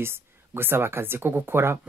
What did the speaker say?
Gusaba akazi ko gukora.